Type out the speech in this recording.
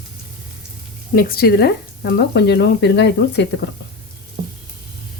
Next இதில் நம்ம கொஞ்சம் பெருங்காயத்தூள் சேர்த்துக்கிறோம்.